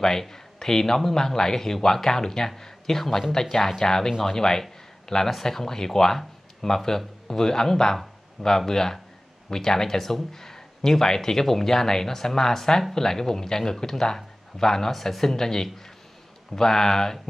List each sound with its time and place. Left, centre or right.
0.0 s speech: centre